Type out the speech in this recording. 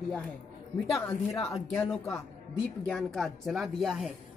दिया है। मिटा अंधेरा अज्ञानों का, दीप ज्ञान का जला दिया है।